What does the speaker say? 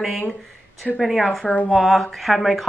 Took Benny out for a walk, had my